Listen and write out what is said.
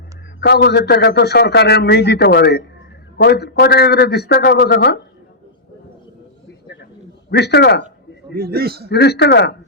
কাগজের টাকা তো সরকার এমনি দিতে পারে। কয় টাকা করে দিচ্ছে কাগজ এখন? 20 টাকা, 30 টাকা।